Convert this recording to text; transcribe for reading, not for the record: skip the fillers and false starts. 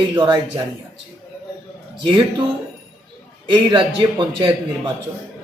এই লড়াই জারি আছে। যেহেতু এই রাজ্যে পঞ্চায়েত নির্বাচন,